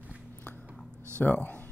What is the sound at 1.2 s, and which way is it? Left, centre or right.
Speech, left.